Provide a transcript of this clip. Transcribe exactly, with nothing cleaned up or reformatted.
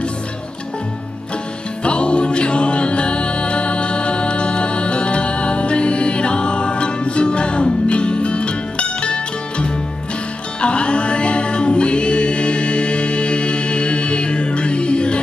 Fold your loving arms around me. I am weary.